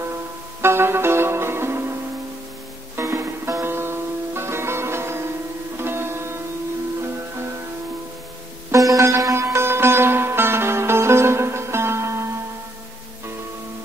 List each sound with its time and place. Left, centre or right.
0.6 s music: right
3.0 s music: right
8.7 s sitar: right